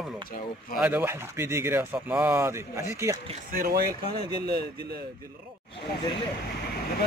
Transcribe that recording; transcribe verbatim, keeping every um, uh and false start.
هذا واحد ال pedigree صوت ناضي، عرفتي كيخصي Royal Canin ديال ديال ديال الروز. ندير ليه. دابا.